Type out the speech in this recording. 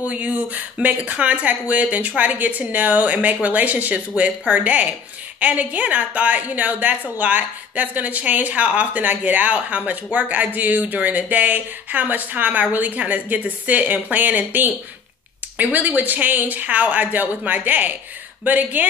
You make a contact with and try to get to know and make relationships with per day. And again, I thought, you know, that's a lot. That's going to change how often I get out, how much work I do during the day, how much time I really kind of get to sit and plan and think. It really would change how I dealt with my day. But again,